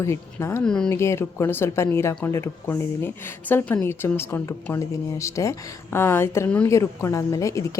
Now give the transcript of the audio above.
ಹಿಟ್ಟನ್ನ ನುಣ್ಣಗೆ ರುಬ್ಕೊಂಡು ಸ್ವಲ್ಪ ನೀರು ಹಾಕ್ಕೊಂಡು ರುಬ್ಕೊಂಡಿದ್ದೀನಿ. ಸ್ವಲ್ಪ ನೀರು ಚಿಮ್ಮಿಸ್ಕೊಂಡು ರುಬ್ಕೊಂಡಿದ್ದೀನಿ ಅಷ್ಟೇ. ಈ ಥರ ನುಣ್ಣಗೆ ರುಬ್ಕೊಂಡಾದ್ಮೇಲೆ ಇದಕ್ಕೆ.